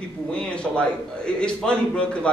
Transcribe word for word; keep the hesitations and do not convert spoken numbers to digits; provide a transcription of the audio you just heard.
People in. So like, it's funny, bro, cause like.